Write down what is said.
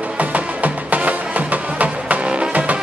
(no speech)